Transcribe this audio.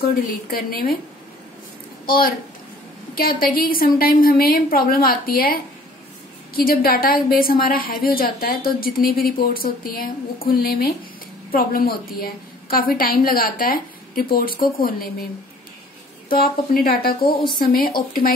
को डिलीट करने में। और क्या होता है कि समटाइम हमें प्रॉब्लम आती है कि जब डाटाबेस हमारा हैवी हो जाता है तो जितनी भी रिपोर्ट्स होती हैं वो खुलने में प्रॉब्लम होती है, काफी टाइम लगाता है रिपोर्ट्स को खोलने में। तो आप अपने डाटा को उस समय ऑप्टिमाइज।